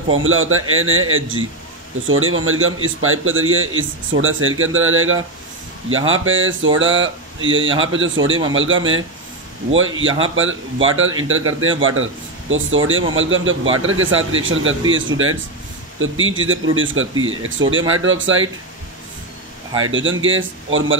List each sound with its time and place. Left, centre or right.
0.1 s a man's voice: right
19.8 s a man's voice: right